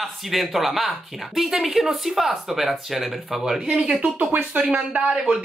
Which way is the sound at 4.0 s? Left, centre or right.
Right.